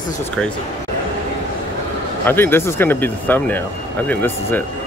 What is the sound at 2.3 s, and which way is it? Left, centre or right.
Speech, centre.